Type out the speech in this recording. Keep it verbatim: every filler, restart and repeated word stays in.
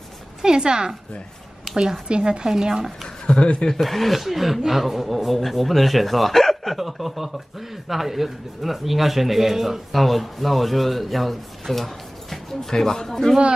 这颜色啊？对。不要，这颜色太亮了。啊，我我我我不能选是吧？那还有那应该选哪个颜色？那我那我就要这个，可以吧？如果。